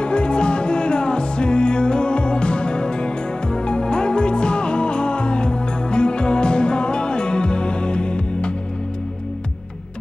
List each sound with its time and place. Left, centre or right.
0.0 s music: left